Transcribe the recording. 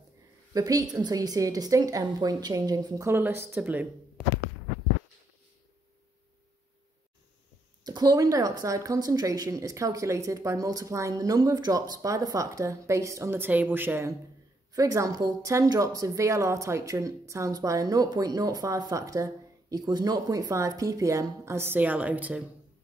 Repeat until you see a distinct endpoint changing from colourless to blue. The chlorine dioxide concentration is calculated by multiplying the number of drops by the factor based on the table shown. For example, 10 drops of VLR titrant times by a 0.05 factor equals 0.5 ppm as ClO2.